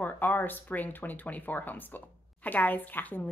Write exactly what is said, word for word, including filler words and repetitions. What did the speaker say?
For our spring twenty twenty-four homeschool. Hi guys, Kathleen.